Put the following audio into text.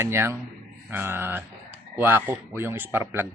Kanyang kuwako o yung spark plug.